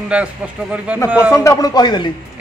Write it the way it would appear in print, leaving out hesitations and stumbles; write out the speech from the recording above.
ସ୍ପଷ୍ଟ କରିପାରୁନା। ନା, ପସନ୍ଦ ଆପଣଙ୍କୁ କହିଦେଲି।